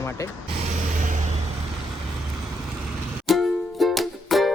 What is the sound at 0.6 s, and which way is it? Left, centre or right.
Vehicle, right.